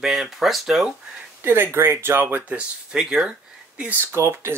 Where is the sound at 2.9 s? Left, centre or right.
Centre.